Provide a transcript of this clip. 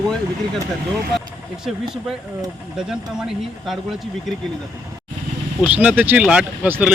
विक्री करतात. जवळपास 120 रुपये डझनप्रमाणे ही ताडगोळ्याची विक्री केली जाते. उष्णतेची लाट पसरली.